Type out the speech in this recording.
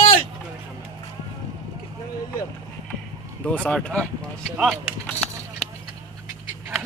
260।